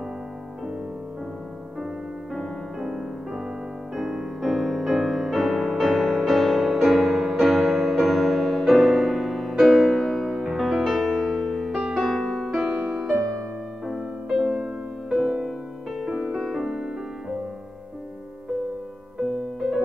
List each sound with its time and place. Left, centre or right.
2.3 s music: centre
12.4 s music: centre
14.5 s music: centre
16.7 s music: centre